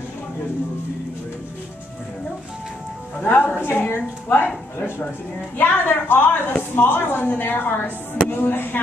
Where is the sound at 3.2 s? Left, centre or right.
Left.